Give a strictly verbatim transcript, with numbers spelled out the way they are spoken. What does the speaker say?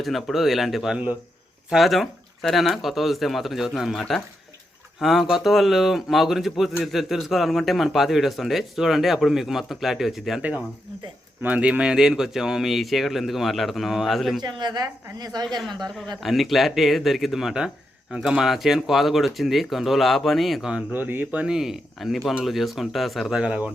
వచ్చినప్పుడు ఇలాంటి పనులు సహజం, సరేనా? కొత్త వాళ్ళు వస్తే మాత్రం చెబుతున్నాను అనమాట. కొత్త వాళ్ళు మా గురించి పూర్తి తె- తెలుసుకోవాలనుకుంటే మన పాత వీడియోస్ ఉండే చూడండి, అప్పుడు మీకు మొత్తం క్లారిటీ వచ్చింది. అంతేగా? అంతే. మన మేము దేనికి వచ్చాము, మీ చీకట్లు ఎందుకు మాట్లాడుతున్నాము అసలు? వచ్చాం కదా, అన్ని సౌకర్యం మనం దొరకవు కదా. అన్ని క్లారిటీ అయితే దొరికిద్ది అన్నమాట. ఇంకా మన చేను కోత కూడా వచ్చింది. కొన్ని రోజులు ఆ పని, కొన్ని రోజులు ఈ పని, అన్ని పనులు చేసుకుంటా సరదాగా అలాగా.